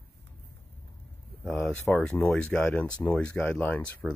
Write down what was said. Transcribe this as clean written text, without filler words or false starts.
As far as noise guidance, noise guidelines for